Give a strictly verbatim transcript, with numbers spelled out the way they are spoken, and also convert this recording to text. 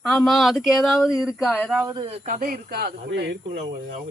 ஆமா, அதுக்கு ஏதாவது இருக்கா? ஏதாவது கதை இருக்கா? அது அது இருக்கும், நமக்கு நமக்கு.